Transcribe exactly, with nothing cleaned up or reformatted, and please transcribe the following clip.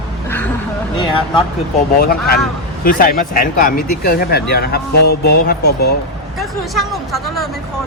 นี่ครับน็อตคือโปรโบทั้งคัน คือใส่มาแสนกว่ามีติ๊กเกอร์แค่แผ่นเดียวนะครับโปรโบครับโปรโบ ก็คือช่างหนุ่มซับเจริญเป็นคน